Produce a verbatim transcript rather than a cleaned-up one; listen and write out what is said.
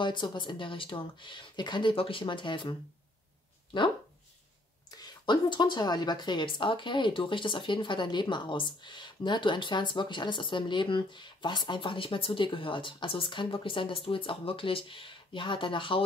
Sowas in der Richtung. Hier kann dir wirklich jemand helfen. Ne? Unten drunter, lieber Krebs, okay, du richtest auf jeden Fall dein Leben aus. Ne? Du entfernst wirklich alles aus deinem Leben, was einfach nicht mehr zu dir gehört. Also es kann wirklich sein, dass du jetzt auch wirklich, ja, deine Haut